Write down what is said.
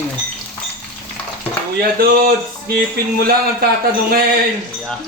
Kuya Dudes, ngipin mo lang ang tatanungin.